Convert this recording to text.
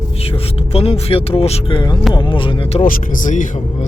Що ж, тупанув я трошки, ну а може не трошки, заїхав.